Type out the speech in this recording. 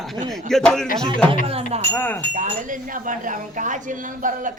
இங்க சொல்லு விஷயத்தை. ஏழ்மலைண்டா. ஆ. காலையில என்ன பண்ற? அவன் காய்ச்சல்னாலும் பரவாயில்ல.